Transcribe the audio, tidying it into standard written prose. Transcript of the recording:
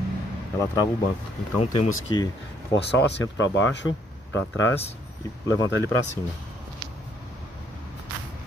Ela trava o banco. Então temos que forçar o assento para baixo, para trás e levantar ele para cima.